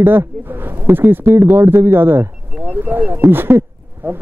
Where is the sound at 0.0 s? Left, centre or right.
Right.